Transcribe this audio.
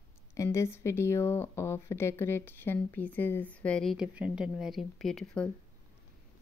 In this video of decoration pieces is very different and very beautiful.